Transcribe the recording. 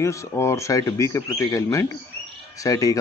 और set B के प्रत्येक element set A का।